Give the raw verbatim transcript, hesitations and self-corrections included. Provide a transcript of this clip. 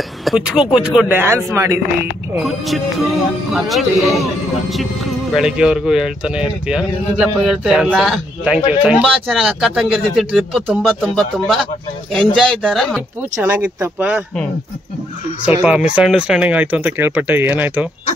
ಕುಚ್ಕು ಕುಚ್ಕು dance ಮಾಡಿದ್ವಿ. ಮತ್ತೆ ಬೆಳಗ್ಗೆವರೆಗೂ ಹೇಳ್ತಾನೆ ಇರ್ತೀಯ. ಇಲ್ಲಪ್ಪ, ಹೇಳ್ತಾ ಇರಲ್ಲ. Thank you, thank. ತುಂಬಾ ಚೆನ್ನಾಗಿ ಅಕ್ಕ ತಂಗಿಯರ ಜೊತೆ ಟ್ರಿಪ್ ತುಂಬಾ ತುಂಬಾ ತುಂಬಾ ಎಂಜಾಯ್ ತರ. ಟ್ರಿಪ್ಪು ಚೆನ್ನಾಗಿತ್ತಪ್ಪ. ಸ್ವಲ್ಪ ಮಿಸ್ಅಂಡರ್ಸ್ಟ್ಯಾಂಡಿಂಗ್ ಆಯ್ತು ಅಂತ ಕೇಳ್ಪಟ್ಟೆ, ಏನಾಯ್ತು?